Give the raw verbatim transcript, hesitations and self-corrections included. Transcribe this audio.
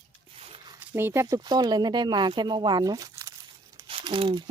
มีแทบทุกต้นเลยไม่ได้มาแค่เมื่อวานเนอะ อืม